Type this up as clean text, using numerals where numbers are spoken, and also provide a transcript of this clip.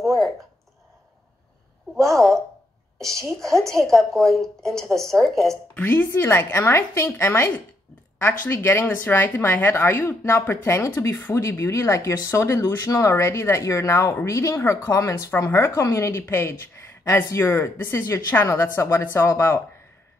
Work. Well, she could take up going into the circus. Breezy, like, am I actually getting this right in my head? Are you now pretending to be Foodie Beauty? Like, you're so delusional already that you're now reading her comments from her community page as your, this is your channel, that's what it's all about.